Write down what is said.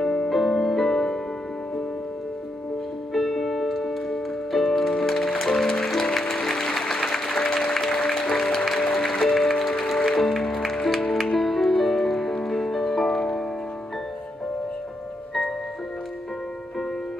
(no speech)